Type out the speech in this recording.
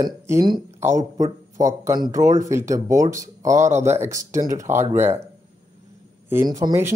An in output for control filter boards or other extended hardware. Information.